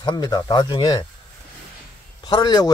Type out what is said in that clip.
삽니다. 나중에 팔으려고.